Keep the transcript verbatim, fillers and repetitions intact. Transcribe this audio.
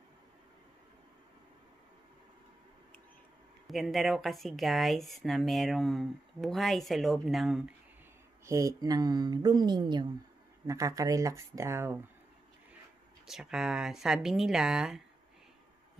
Ganda raw kasi guys na merong buhay sa loob ng, he, ng room ninyo. Nakaka-relax daw. Tsaka sabi nila,